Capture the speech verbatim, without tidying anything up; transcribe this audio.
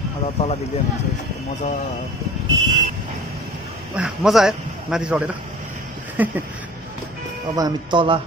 अब तल देख्दै हुनुहुन्छ, यस्तो मजा मजा आयो माथि चढेर। अब हामी तल।